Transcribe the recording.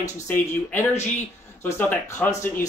To save you energy, so it's not that constant use.